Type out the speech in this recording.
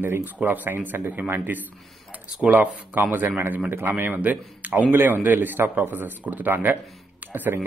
School of Science and Humanities, School of Commerce and மேனேஜ்மெண்ட்டுக்கு எல்லாமே வந்து அவங்களே வந்து list of professors கொடுத்துட்டாங்க, சரிங்களா?